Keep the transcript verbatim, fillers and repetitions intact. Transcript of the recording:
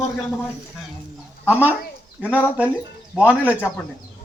అమ్మా విన్నారా తల్లి? బాగున్నాయిలే చెప్పండి.